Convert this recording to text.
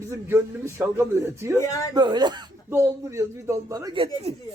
Bizim gönlümüz şalgam üretiyor. Yani. Böyle dolduruyoruz bidonlara getiriyoruz.